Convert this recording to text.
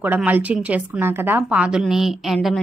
కూడా మల్చింగ్ చేసుకున్నాం కదా, పాదుల్ని ఎండ.